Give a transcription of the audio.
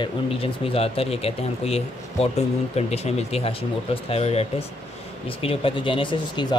उन रीजन्स में ज़्यादातर ये कहते हैं हमको ये auto immune condition मिलती है हाशिमोटोस थायराइडाइटिस। इसकी जो पैथोजेनेसिस उसकी।